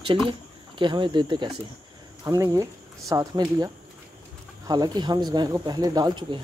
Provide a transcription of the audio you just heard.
चलिए कि हमें देते कैसे हैं। हमने ये साथ में लिया, हालांकि हम इस गाय को पहले डाल चुके हैं।